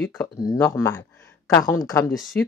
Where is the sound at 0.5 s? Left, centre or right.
Centre.